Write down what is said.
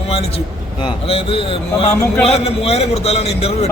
അപമാനിച്ചു. അതായത് 3000 കൊടുത്താലാണ് ഇന്റർവ്യൂ.